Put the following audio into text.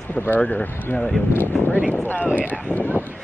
With a burger, you know that you'll be pretty full. Oh yeah.